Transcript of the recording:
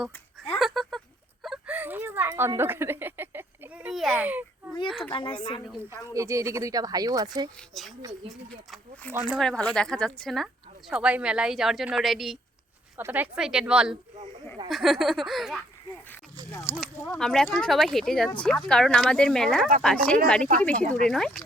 অন্ধকারে। এই যে এদিকে দুইটা ভাইও আছে। অন্ধকারে ভালো দেখা যাচ্ছে না। সবাই মেলায় যাওয়ার জন্য রেডি। কতটা এক্সাইটেড বল? আমরা এখন সবাই হেঁটে যাচ্ছি, কারণ আমাদের মেলা পাশে, বাড়ি থেকে বেশি দূরে নয়।